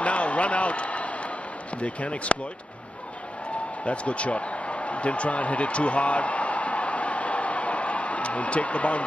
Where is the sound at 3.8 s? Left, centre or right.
Left.